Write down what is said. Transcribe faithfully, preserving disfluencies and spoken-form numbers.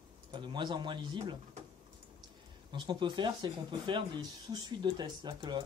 Enfin, de moins en moins lisible. Donc ce qu'on peut faire, c'est qu'on peut faire des sous-suites de tests. C'est-à-dire que